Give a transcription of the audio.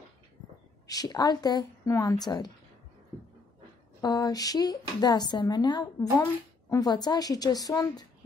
și alte nuanțări. Și, de asemenea, vom învăța și ce sunt